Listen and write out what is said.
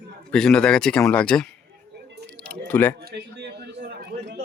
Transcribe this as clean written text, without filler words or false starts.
পেছনটা দেখাচ্ছি কেমন লাগছে তুলে।